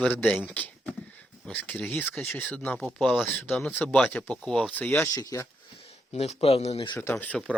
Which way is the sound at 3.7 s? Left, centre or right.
Left.